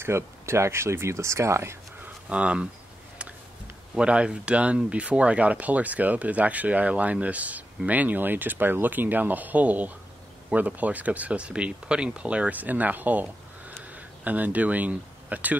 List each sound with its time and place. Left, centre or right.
0.0 s speech: right
2.2 s speech: centre
3.9 s speech: centre